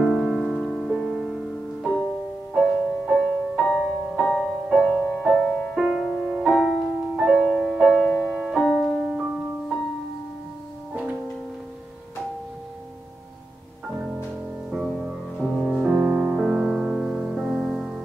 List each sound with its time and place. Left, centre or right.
0.0 s music: centre
1.8 s music: centre
8.0 s music: centre
9.0 s music: centre
10.9 s music: centre
13.8 s music: centre
16.4 s music: centre